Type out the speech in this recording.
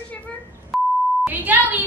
Shiver. Here you go,